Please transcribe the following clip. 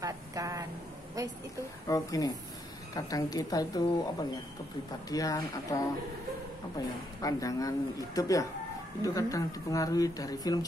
Dapatkan. Wes itu. Oh gini, kadang kita itu apa ya, kepribadian atau apa ya, pandangan hidup ya, itu kadang dipengaruhi dari film.